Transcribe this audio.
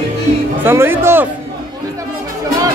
Saluditos.